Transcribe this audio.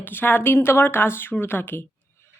সারাদিন তো আমার কাজ শুরু থাকে।